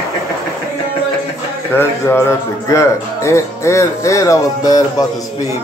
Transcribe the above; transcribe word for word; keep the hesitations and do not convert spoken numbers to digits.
That joint up the gut. And, and, and I was mad about the speed.